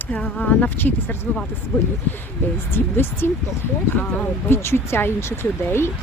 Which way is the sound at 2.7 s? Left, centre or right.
Left.